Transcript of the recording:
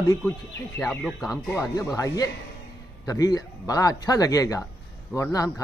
भी कुछ ऐसे आप लोग काम को आगे बढ़ाइए, तभी बड़ा अच्छा लगेगा, वरना हम।